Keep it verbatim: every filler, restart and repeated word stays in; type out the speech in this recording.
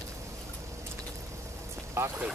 Ako.